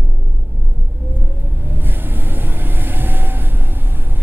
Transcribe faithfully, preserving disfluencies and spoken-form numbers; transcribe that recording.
(no speech)